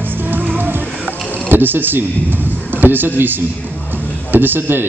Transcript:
57, 58, 59.